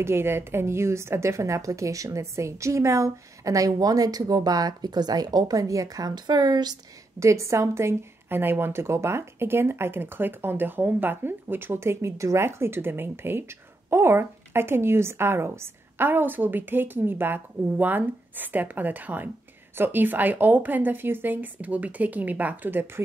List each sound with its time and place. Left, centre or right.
0.0 s a woman's voice: right
7.2 s a woman's voice: right